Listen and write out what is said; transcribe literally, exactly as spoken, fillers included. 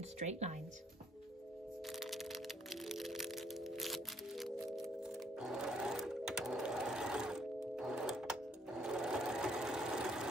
Straight lines.